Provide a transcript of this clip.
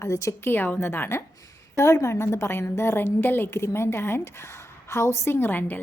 അത് ചെക്ക് ചെയ്യാവുന്നതാണ്. Third one എന്ന് പറയുന്നത് rental agreement and housing rental.